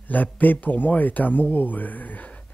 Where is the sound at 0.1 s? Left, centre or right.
Left.